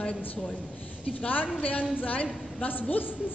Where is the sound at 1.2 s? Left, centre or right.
Left.